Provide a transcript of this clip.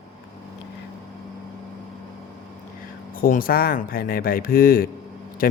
โครงสร้างภายในใบพืชจะ